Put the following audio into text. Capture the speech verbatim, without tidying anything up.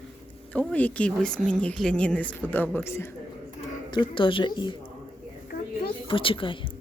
О, який восьминіг гляні не сподобався. Тут теж і. Почекай.